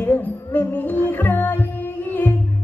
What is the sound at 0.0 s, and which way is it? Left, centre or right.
Music, left.